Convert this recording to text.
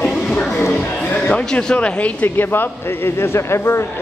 Don't you sort of hate to give up? Is there ever